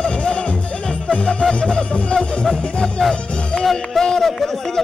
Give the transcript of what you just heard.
El espectáculo de los aplausos al jinete, el toro que le sigue.